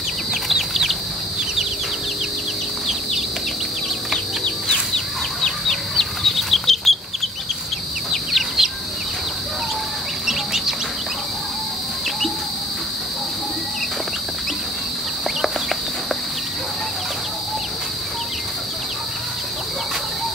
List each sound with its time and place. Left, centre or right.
0.3 s chicken: centre
4.9 s chicken: centre
8.1 s chicken: centre